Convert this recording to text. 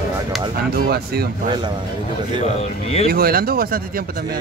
Anduvo así, don Pablo. Dijo, él anduvo bastante tiempo también.